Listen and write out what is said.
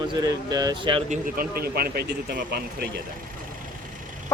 મજૂરે 4 દિવસ કન્ટિન્યુ પાણી પાઈ દીધું, તમે પાન ખરી ગયા હતા.